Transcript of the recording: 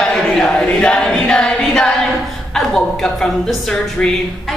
I woke up from the surgery. I